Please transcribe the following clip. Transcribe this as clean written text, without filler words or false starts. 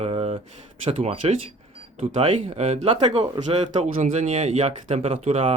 przetłumaczyć tutaj, dlatego że to urządzenie, jak temperatura